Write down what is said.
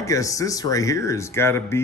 I guess this right here has got to be